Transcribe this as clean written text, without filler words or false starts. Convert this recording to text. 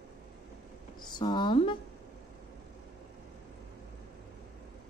Somme.